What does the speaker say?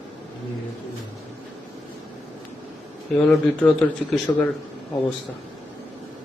এই হলো ডিউটিরত চিকিৎসকের অবস্থা।